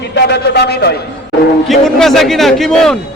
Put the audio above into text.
কিতাব এত দামি নয়। কিমন বেচা কিনা, কিমন?